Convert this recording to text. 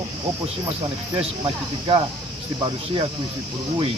Όπως ήμασταν χτες μαχητικά στην παρουσία του Υφυπουργού.